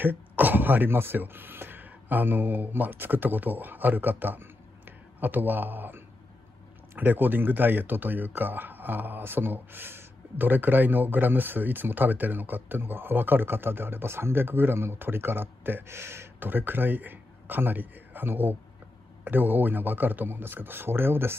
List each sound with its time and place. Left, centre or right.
0.0 s speech: right